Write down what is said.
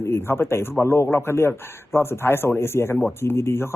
ๆเขาไปเตะฟุตบอลโลกรอบคัดเลือกรอบสุดท้ายโซนเอเชียกันหมดทีมดีๆเขา